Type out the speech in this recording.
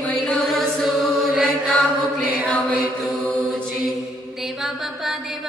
वयलो रसो लायता होकले आवय तुजी. देवा बापा देवा.